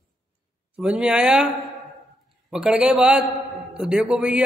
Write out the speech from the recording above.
समझ में आया? पकड़ गए बात? तो देखो भैया।